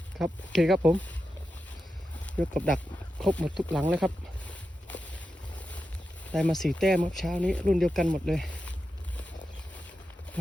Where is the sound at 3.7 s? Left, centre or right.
Centre.